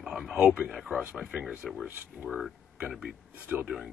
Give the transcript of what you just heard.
I'm hoping, I cross my fingers, that we're going to be still doing.